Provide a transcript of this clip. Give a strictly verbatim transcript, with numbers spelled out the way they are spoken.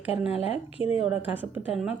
சேர்க்கறனால கீரையோட கசப்பு தன்மை.